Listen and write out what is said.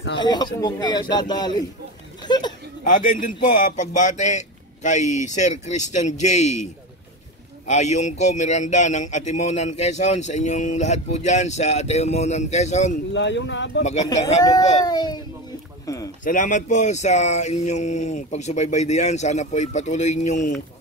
Kaya po kaya dadali. Again din po, pagbate kay Sir Christian J. Yungko Miranda ng Atimonan, Quezon. Sa inyong lahat po dyan sa Atimonan, Quezon. Layo na abot. Magandang hapon po. Salamat po sa inyong pagsubaybay diyan. Sana po ipatuloy inyong